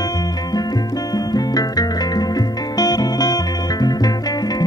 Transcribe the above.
(no speech)